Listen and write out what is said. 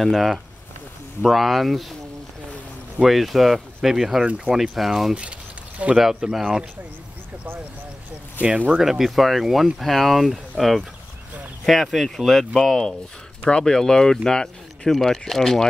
And bronze, weighs maybe 120 pounds without the mount. And we're going to be firing 1 pound of half-inch lead balls. Probably a load not too much unlike.